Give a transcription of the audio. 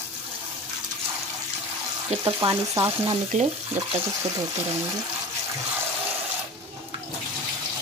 जब तक पानी साफ ना निकले जब तक इसको धोते रहेंगे।